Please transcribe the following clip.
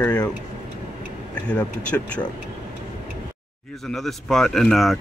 Hit up the chip truck. Here's another spot in